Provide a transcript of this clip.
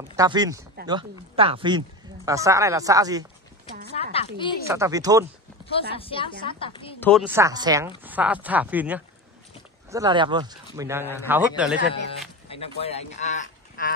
Tà Phìn, đúng không? Tả Phìn. Và xã này là xã gì? Xã Tả Phìn. Xã Tả Phìn, thôn. Thôn Xả Séng, xã Tả Phìn. Thôn Xả Séng, xã Tả Phìn nhá. Rất là đẹp luôn. Mình đang háo hức để lên trên. Anh đang quay là anh A.